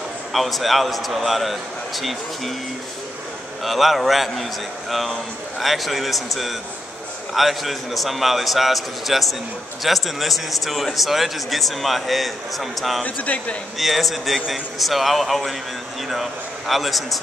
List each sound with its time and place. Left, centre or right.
0.3 s a man's voice: centre
3.6 s a man's voice: centre
7.3 s a man's voice: centre
13.0 s speech: left
13.7 s a man's voice: centre